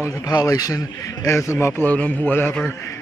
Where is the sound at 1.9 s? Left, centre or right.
Centre.